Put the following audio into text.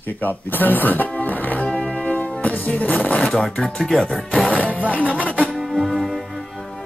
Kick off the Doctor together.